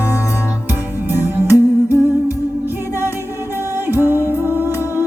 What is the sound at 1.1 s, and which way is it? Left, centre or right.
Music, right.